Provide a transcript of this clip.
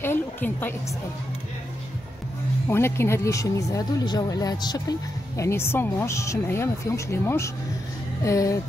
L وكاين taille XL. وهنا كاين هاد les chemises هادو اللي جاو على هاد الشكل، يعني sans manches معايا، ما فيهمش les manches.